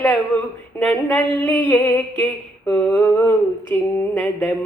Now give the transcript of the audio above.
ನನ್ನಲ್ಲಿ ಏಕೆ ಓ ಚಿನ್ನದ.